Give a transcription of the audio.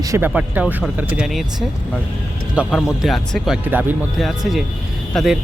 সে ব্যাপারটাও সরকারকে জানিয়েছে। দফার মধ্যে আছে, কয়েকটি দাবির মধ্যে আছে যে তাদের।